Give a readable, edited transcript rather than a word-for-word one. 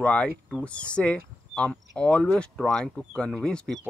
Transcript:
Try to say I'm always trying to convince people.